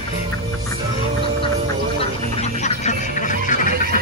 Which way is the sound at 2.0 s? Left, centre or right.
Centre.